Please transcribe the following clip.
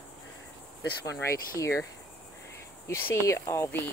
This one right here. You see all the